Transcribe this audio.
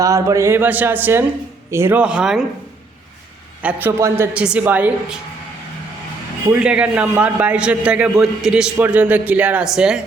তারপরে এই পাশে আছেন hero Hang 150 CC bike, ফুল টাকার নাম্বার, 22-এর থেকে 32 পর্যন্ত ক্লিয়ার আছে।